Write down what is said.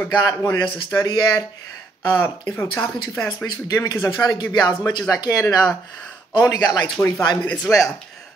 God wanted us to study at. If I'm talking too fast, please forgive me, because I'm trying to give y'all as much as I can, and I only got like 25 minutes left.